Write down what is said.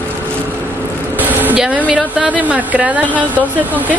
Ya me miro toda demacrada a las 12, ¿con qué?